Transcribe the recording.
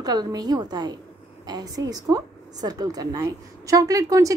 Colour में ही होता है। ऐसे इसको सर्कल करना है। चॉकलेट कौन से?